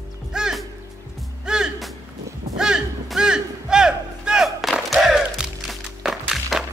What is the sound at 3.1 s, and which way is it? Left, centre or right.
Music, centre.